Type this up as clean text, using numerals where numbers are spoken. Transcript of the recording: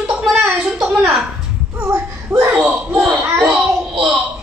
Suntok mo na, suntok mo na.